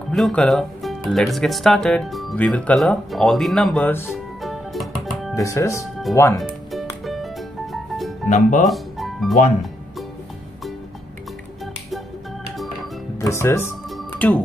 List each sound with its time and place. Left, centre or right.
0.1 s speech: centre
4.1 s music: centre
5.3 s speech: centre
6.4 s music: centre
8.3 s speech: left
8.6 s music: centre
13.2 s speech: centre
13.8 s music: centre